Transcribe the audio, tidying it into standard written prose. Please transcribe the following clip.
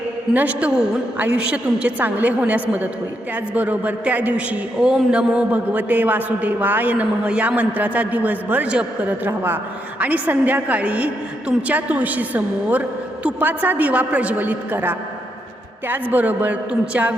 नष्ट होऊन आयुष्य तुमचे चांगले होण्यास मदत होईल. त्याचबरोबर त्या दिवशी ओम नमो भगवते वासुदेवाय नमः या मंत्राचा दिवसभर जप करत राहावा आणि संध्याकाळी तुमच्या तुळशीसमोर तुपाचा दिवा प्रज्वलित करा. त्याचबरोबर तुमच्या